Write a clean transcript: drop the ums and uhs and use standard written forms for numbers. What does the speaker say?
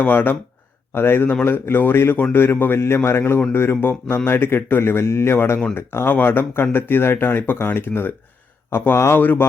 വടം, അതായത് നമ്മൾ ലോറിയിൽ കൊണ്ടുവരുമ്പോൾ വലിയ മരങ്ങൾ കൊണ്ടുവരുമ്പോൾ നന്നായിട്ട് കെട്ടുമല്ലേ വലിയ വടം കൊണ്ട്, ആ വടം കണ്ടെത്തിയതായിട്ടാണ് ഇപ്പോൾ കാണിക്കുന്നത്. അപ്പോൾ ആ ഒരു